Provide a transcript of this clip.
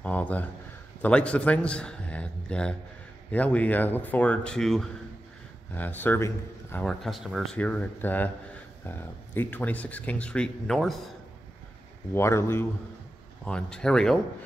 All the likes of things. And yeah, we look forward to serving our customers here at 826 King Street North, Waterloo, Ontario.